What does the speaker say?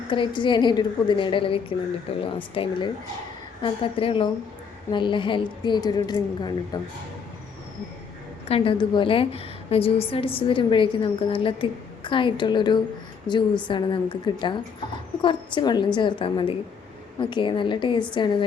Decorate ചെയ്യാനായിട്ടൊരു പുതിനയുടെ ഇല വെക്കുന്നുണ്ട് കേട്ടോ ലാസ്റ്റ് ടൈമിൽ. അപ്പോൾ അത്രയേ ഉള്ളൂ. നല്ല ഹെൽത്തി ആയിട്ടൊരു ഡ്രിങ്കാണ് കേട്ടോ. കണ്ടോ, അതുപോലെ ജ്യൂസ് അടിച്ച് വരുമ്പോഴേക്കും നമുക്ക് നല്ല തിക്കായിട്ടുള്ളൊരു ജ്യൂസാണ് നമുക്ക് കിട്ടുക. കുറച്ച് വെള്ളം ചേർത്താൽ മതി. ഓക്കെ, നല്ല ടേസ്റ്റാണ്.